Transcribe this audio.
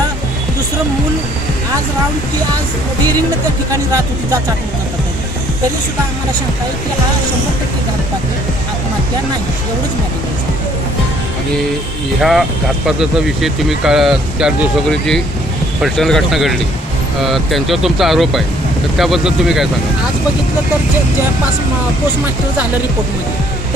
दुसरं मूल आज राहून ती आज डेअरिंगनं त्या ठिकाणी राहत होती, जाच आठवण करतात, तरीसुद्धा आम्हाला शंका आहे की हा 100% घातपात आहे, आत्महत्या नाही, एवढंच मी या ठिकाणी सांगतो. आणि ह्या घातपाताचा विषय तुम्ही का 4 दिवसापूर्वी जी फलटण घटना घडली, त्यांच्यावर तुमचा आरोप आहे, तर त्याबद्दल तुम्ही काय सांगा? आज बघितलं तर जे जे पोस्टमास्टर झालं रिपोर्टमध्ये.